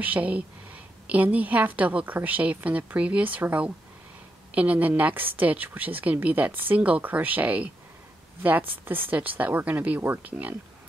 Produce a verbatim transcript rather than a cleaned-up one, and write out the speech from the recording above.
Crochet and the half double crochet from the previous row, and in the next stitch, which is gonna be that single crochet, that's the stitch that we're gonna be working in.